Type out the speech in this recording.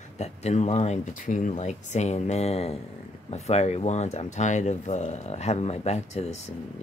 That thin line between, like, saying, man, my fiery wands, I'm tired of having my back to this, and,